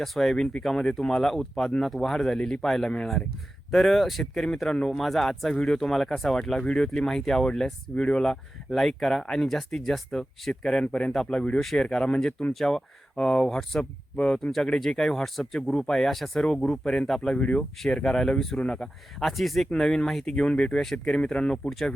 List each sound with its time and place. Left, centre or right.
0.0 s speech: centre
8.3 s speech: centre; by 17.7 s left
17.8 s speech: centre
19.2 s speech: centre
19.7 s speech: centre